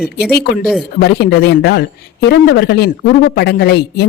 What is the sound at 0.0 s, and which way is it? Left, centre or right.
Speech, left.